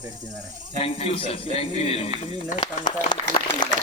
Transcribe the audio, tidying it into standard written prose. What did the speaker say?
भेट देणार आहे. Thank you sir, thank you very much. तुम्ही न सांगता आणि तुम्ही.